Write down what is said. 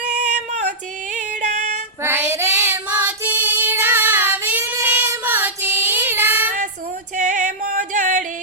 મોચીડા. ભાઈ રે મોચીડા, વીર રે મોચીડા. શું છે મોજડી?